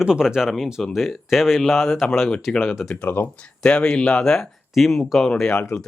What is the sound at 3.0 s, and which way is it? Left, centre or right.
Speech, left.